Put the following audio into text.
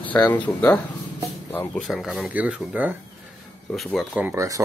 Sen sudah, lampu sen kanan kiri sudah. Terus buat kompresor.